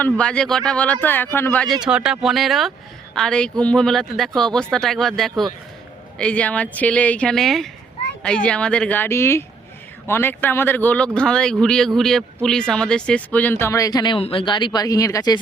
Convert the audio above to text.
বাজে কটা বলো তো? এখন বাজে 6:15। আর এই কুম্ভ মেলাতে দেখো অবস্থাটা একবার দেখো। এই যে আমার ছেলে এইখানে, এই যে আমাদের গাড়ি, অনেকটা আমাদের গোলক ধাঁধায় ঘুরিয়ে ঘুরিয়ে পুলিশ আমাদের শেষ পর্যন্ত আমরা এখানে গাড়ি পার্কিংয়ের কাছে এসে।